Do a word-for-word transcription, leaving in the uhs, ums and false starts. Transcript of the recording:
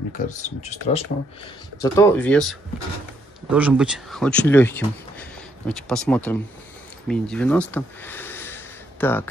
Мне кажется, ничего страшного. Зато вес должен быть очень легким. Давайте посмотрим. Мини девяносто. Так.